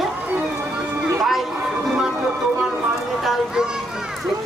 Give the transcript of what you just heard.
তাই শুধুমাত্র তোমার মাইনেটাই যদি দিচ্ছে।